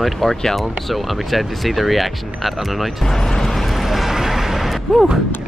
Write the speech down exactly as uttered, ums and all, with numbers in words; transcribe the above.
Or Callum, so I'm excited to see their reaction at In-N-Out. Woo!